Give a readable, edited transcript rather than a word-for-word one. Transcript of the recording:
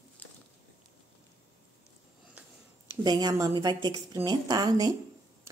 Bem, a mami vai ter que experimentar, né?